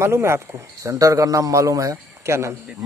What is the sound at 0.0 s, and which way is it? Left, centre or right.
Speech, right.